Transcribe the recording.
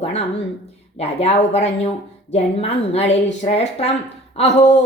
ഗണം. രാജാവ് പറഞ്ഞു, ജന്മങ്ങളിൽ ശ്രേഷ്ഠം അഹോ.